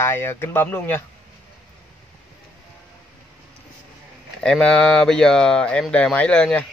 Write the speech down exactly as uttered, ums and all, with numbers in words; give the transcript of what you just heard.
Kính bấm luôn nha. Em uh, bây giờ em đề máy lên nha.